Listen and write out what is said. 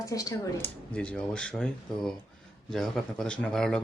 চেষ্টা করি। জি জি অবশ্যই। তো যাই হোক, আপনার কথা শুনে ভালো লাগলো।